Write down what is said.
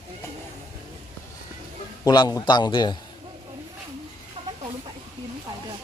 อุลังอุตังที่ ถ้ามันตกลงไปปีนลงไปเด้อ